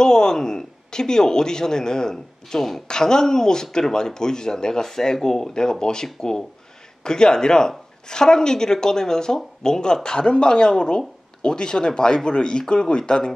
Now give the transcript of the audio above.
이런 TV 오디션에는 좀 강한 모습들을 많이 보여주잖아. 내가 세고 내가 멋있고. 그게 아니라 사랑 얘기를 꺼내면서 뭔가 다른 방향으로 오디션의 vibe를 이끌고 있다는.